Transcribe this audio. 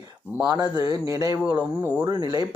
மனது நினைவுகளும் ஒரு நிலை.